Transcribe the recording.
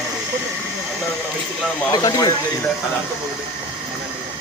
அண்ணா வயசுக்கெல்லாம் நம்ம ஆகணுமானே தெரியல, அது அங்க போகுது.